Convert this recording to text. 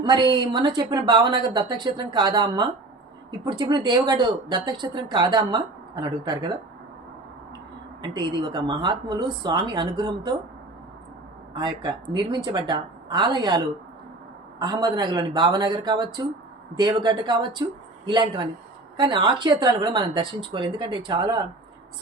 మరి మొన్న చెప్పిన భావనగర్ దత్తక్షేత్రం కాదా అమ్మా, ఇప్పుడు చెప్పిన దేవగఢ్ దత్తక్షేత్రం కాదా అమ్మా అని అడుగుతారు కదా. అంటే ఇది ఒక మహాత్ములు స్వామి అనుగ్రహంతో ఆ యొక్క నిర్మించబడ్డ ఆలయాలు. అహ్మద్నగర్లోని భావనగర్ కావచ్చు, దేవగఢ్ కావచ్చు, ఇలాంటివన్నీ. కానీ ఆ క్షేత్రాలు కూడా మనం దర్శించుకోవాలి. ఎందుకంటే చాలా